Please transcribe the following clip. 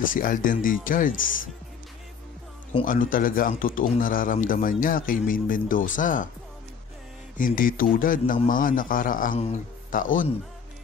Si Alden Richards kung ano talaga ang totoong nararamdaman niya kay Maine Mendoza. Hindi tulad ng mga nakaraang taon.